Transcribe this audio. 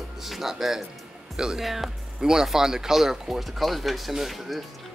This is not bad. Feel it. Yeah. We want to find the color, of course. The color is very similar to this.